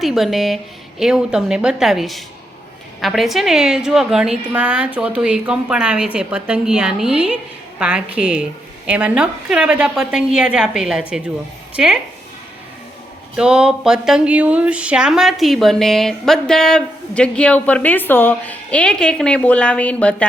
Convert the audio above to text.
બને એ હું તમને બતાવીશ. આપણે છે ને, જુઓ, ગણિતમાં ચોથો એકમ પણ આવે છે, પતંગિયાની પાંખે. એમાં નકરા બધા પતંગિયા જ આપેલા છે, જુઓ છે. તો પતંગિયું શામાંથી બને? બધા જગ્યા ઉપર બેસો, એક એકને બોલાવીને બતાવી.